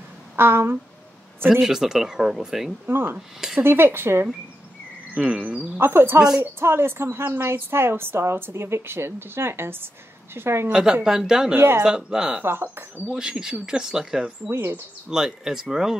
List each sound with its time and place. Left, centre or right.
0.4 s a woman's voice: right
1.5 s speech: centre
2.9 s a woman's voice: right
5.2 s speech: centre
5.8 s a woman's voice: right
10.7 s speech: centre
11.5 s a woman's voice: right
11.8 s speech: centre
14.5 s a woman's voice: right
15.0 s speech: centre